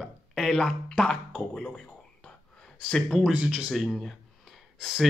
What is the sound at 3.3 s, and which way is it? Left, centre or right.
Speech, centre.